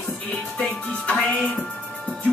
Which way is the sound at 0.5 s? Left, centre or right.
Centre.